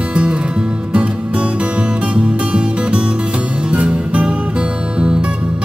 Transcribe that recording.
(no speech)